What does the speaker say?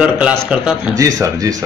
Class करता था? जी sir, जी sir.